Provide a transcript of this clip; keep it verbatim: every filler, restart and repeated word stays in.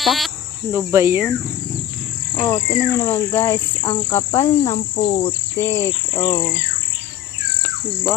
Ta, ano ba yun? Oh, tingnan nyo naman guys, ang kapal ng putik. Oh. Diba?